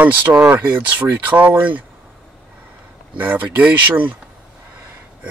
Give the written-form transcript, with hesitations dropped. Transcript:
OnStar hands-free calling, navigation,